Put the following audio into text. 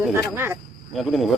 ตัดออกมา เนี่ยดูนี่เบิด